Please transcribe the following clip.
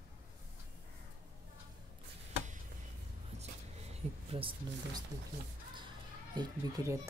एक प्रश्न दोस्तों, एक विक्रेता।